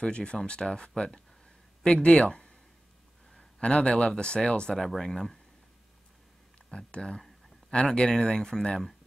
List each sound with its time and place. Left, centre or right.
0.1 s speech: left
3.5 s speech: left
4.7 s speech: centre
6.9 s speech: left
7.2 s a sound: centre
7.7 s speech: left